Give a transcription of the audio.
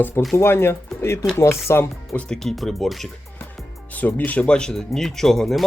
Транспортування. І тут у нас сам ось такий приборчик. Все, більше, бачите, нічого нема.